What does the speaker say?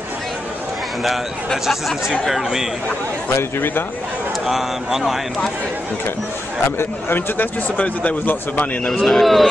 And that just doesn't seem fair to me. Where did you read that? Online. Okay. I mean, let's just suppose that there was lots of money and there was no economic